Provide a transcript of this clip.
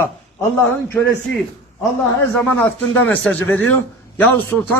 Allah'ın kölesi. Allah her zaman aklında mesajı veriyor. Yavuz Sultan.